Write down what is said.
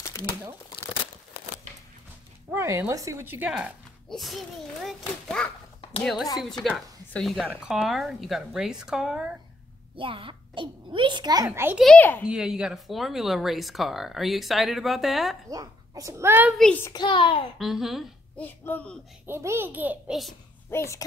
You need help? Ryan, let's see what you got. Let's see what you got. Yeah, let's see what you got. So you got a car, you got a race car. Yeah, a race car right there. Yeah, you got a Formula race car. Are you excited about that? Yeah, that's my race car. Mm-hmm. This mom, you better get race car.